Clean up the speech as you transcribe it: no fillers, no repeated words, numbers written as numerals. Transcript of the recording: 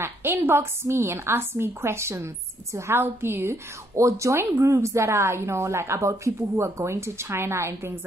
Inbox me and ask me questions to help you, or join groups that are, you know, like about people who are going to China and things.